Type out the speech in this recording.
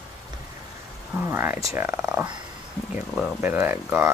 All right, y'all. Get a little bit of that garlic.